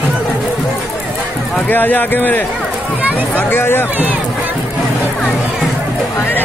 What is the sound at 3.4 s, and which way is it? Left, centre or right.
Speech, left.